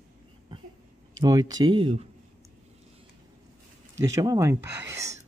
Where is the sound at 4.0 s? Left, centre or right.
Centre.